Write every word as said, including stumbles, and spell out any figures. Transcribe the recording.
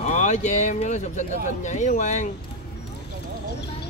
Rồi chị em cho nó sụp sình sụp sình nhảy nó Quang.